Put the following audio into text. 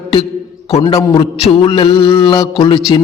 కొండ మృచ్చులెల్ల కొలిచిన.